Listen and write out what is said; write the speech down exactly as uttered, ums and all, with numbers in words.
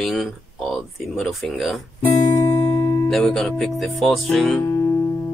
Or the middle finger. Then we're gonna pick the fourth string.